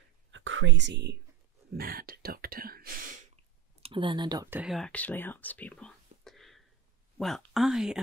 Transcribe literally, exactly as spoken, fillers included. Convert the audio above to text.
A crazy, mad doctor than a doctor who actually helps people. Well, I am.